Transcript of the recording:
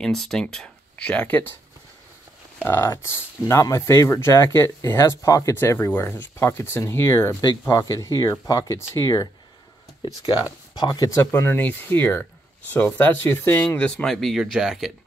Instinct jacket. It's not my favorite jacket. It has pockets everywhere. There's pockets in here, a big pocket here, pockets here. It's got pockets up underneath here. So if that's your thing, this might be your jacket.